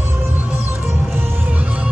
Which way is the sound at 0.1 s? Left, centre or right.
Right.